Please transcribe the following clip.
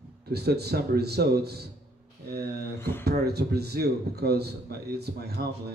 To study some results compared to Brazil, because it's my homeland.